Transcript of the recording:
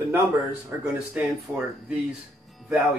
The numbers are going to stand for these values.